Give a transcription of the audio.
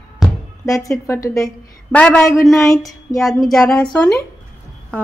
That's it for today. Bye bye, good night. ये आदमी जा रहा है सोने।